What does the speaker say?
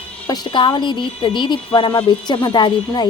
First ಕಾವಲಿ ದೀದಿಪ್ಪ ನಮ್ಮ ಬೆಚ್ಚ ಮತ್ತು ಆದಿಪ್ಪುನ.